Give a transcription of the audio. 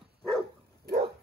(no speech)